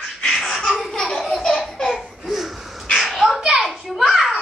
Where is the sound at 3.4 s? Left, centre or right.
Centre.